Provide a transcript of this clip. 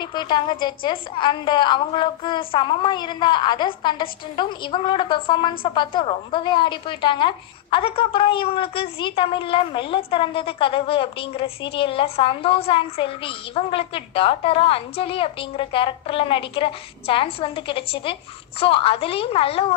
போயிட்டாங்க judges. And அவங்களுக்கு சமமாக இருந்த அதர்ஸ் கண்டஸ்டண்ட்டும் இவங்களோட பெர்ஃபார்மன்ஸை பார்த்து ரொம்பவே ஆடி போயிட்டாங்க. அதுக்கப்புறம் இவங்களுக்கு ஜீ தமிழில் மெல்ல திறந்தது கதவு அப்படிங்கிற சீரியலில் சந்தோஷ் அண்ட் செல்வி இவங்களுக்கு டாட்டராக அஞ்சலி அப்படிங்கிற கேரக்டரில் நடிக்கிற சான்ஸ் வந்து கிடைச்சிது. ஸோ அதுலேயும் நல்ல